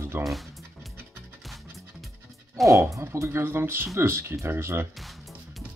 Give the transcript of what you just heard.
O, a pod gwiazdą trzy dyszki, także.